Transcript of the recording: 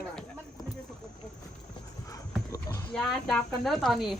อย่าจับกันเด้อตอนนี้